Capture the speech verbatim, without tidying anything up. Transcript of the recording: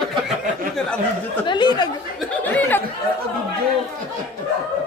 Dali, nag... Dali, nag... Video.